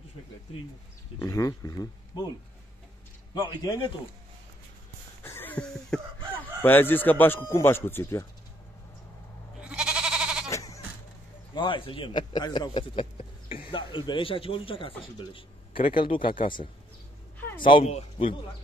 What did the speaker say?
Șmecherie, trim. Bun. No, îi tiene tu? Păi ai zis că bași cu... Cum bași cuțitul? Ia. No, hai să vedem. Hai să dau cuțitul. Da, îl belești aici, îl duci acasă și îl belești. Cred că îl duc acasă. Sau îl...